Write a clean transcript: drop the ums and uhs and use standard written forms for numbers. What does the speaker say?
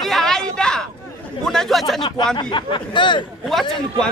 Ya Aida, unajua acha nikuambie. Wacha nikuambie.